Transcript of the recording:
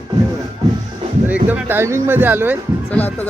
हे बघा. तर एकदम टायमिंगमध्ये आलोय. चला आता.